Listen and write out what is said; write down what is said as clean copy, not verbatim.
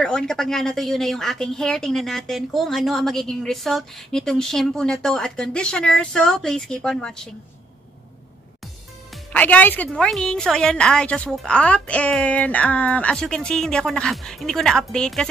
On, kapag nga natuyo na yung aking hair, tingnan natin kung ano ang magiging result nitong shampoo na to at conditioner. So, please keep on watching. Hi guys! Good morning! So, ayan, I just woke up and as you can see, hindi ko na-update kasi.